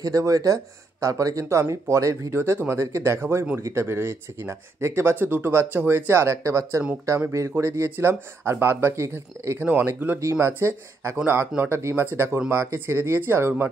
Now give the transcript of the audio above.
দেবো এটা। তারপরে কিন্তু আমি পরের ভিডিওতে তোমাদেরকে দেখাবো এই মুরগিটা বেরোচ্ছে কিনা। দেখতে পাচ্ছ দুটো বাচ্চা হয়েছে, আর একটা বাচ্চার মুখটা আমি বের করে দিয়েছিলাম। আর বাদ বাকি এখানে অনেকগুলো ডিম আছে, এখনও 8-9টা ডিম আছে। দেখো ওর মাকে ছেড়ে দিয়েছি, আর ওর মা।